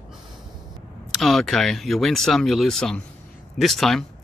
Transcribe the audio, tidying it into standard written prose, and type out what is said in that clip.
Okay, you win some, you lose some. This time,